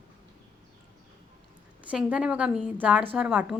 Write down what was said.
शेंगदाणे बघा मी जाडसर वाटून.